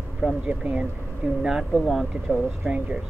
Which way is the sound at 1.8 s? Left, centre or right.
Centre.